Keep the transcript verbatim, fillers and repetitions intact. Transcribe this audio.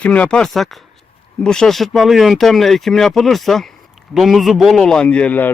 Ekim yaparsak, bu şaşırtmalı yöntemle ekim yapılırsa domuzu bol olan yerlerde.